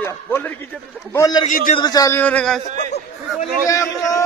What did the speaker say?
Bowler की इज्जत बचा ली मैंने गाइस।